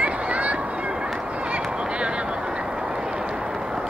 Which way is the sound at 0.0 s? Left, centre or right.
Right.